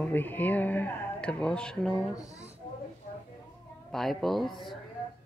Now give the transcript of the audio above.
Over here, devotionals, Bibles.